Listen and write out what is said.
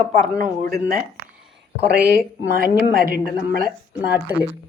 പറഞ്ഞ് ഓടുന്ന കുറേ മാന്യന്മാരുണ്ട് നമ്മളെ നാട്ടിൽ.